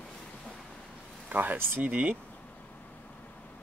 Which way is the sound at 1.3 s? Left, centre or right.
Right.